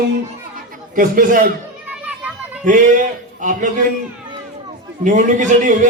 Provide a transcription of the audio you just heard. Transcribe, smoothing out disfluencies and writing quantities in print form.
कसबे साहेब हे आपल्यातून निवडणुकीसाठी उभे.